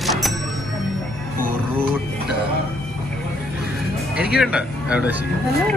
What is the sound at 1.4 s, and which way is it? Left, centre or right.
Music, right.